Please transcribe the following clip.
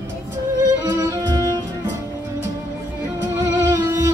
(no speech)